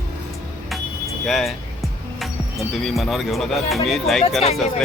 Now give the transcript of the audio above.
काय पण तुम्ही मनावर घेऊ नका. तुम्ही लाईक करा, सबस्क्राईब.